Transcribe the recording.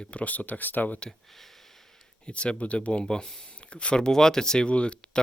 Просто так ставити. І це буде бомба. Фарбувати цей вулик.